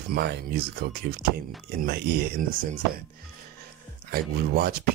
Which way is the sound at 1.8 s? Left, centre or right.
Right.